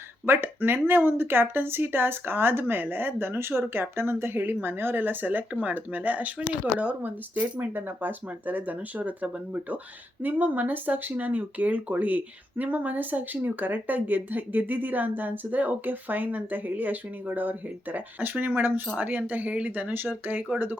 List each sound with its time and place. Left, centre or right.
0.3 s speech: right